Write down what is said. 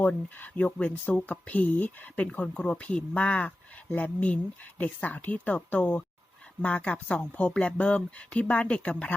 น ยกเว้นสู้กับผี เป็นคนกลัวผีมาก และมิ้นเด็กสาวที่เติบโต มากับสองภพและเบิ้มที่บ้านเด็กกำพร้า